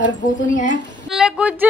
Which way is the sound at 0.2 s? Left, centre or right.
Left.